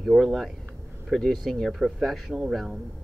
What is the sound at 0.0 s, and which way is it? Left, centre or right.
Speech, centre.